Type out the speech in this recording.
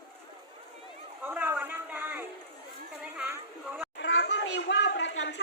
ของเราอะนั่งได้ ใช่ไหมคะของเราก็มีว่าวประจำชาติ